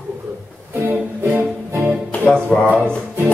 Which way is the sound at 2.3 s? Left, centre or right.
Centre.